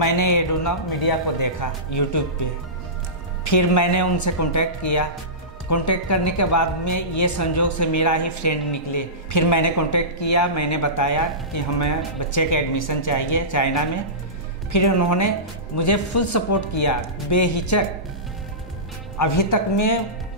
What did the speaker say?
मैंने एडुना मीडिया को देखा यूट्यूब पे, फिर मैंने उनसे कांटेक्ट किया। कांटेक्ट करने के बाद में ये संजोग से मेरा ही फ्रेंड निकले। फिर मैंने कांटेक्ट किया, मैंने बताया कि हमें बच्चे का एडमिशन चाहिए चाइना में। फिर उन्होंने मुझे फुल सपोर्ट किया बेहिचक। अभी तक मैं।